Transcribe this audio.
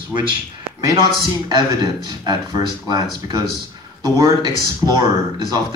Which may not seem evident at first glance because the word explorer is often